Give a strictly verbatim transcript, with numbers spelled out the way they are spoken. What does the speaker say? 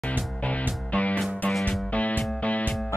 (no speech)